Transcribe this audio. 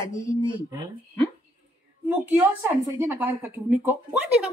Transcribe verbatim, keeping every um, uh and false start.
Nyinyi. Hmm? Hmm? Mkiosha nisaidie na kale kakifuniko. Kwani?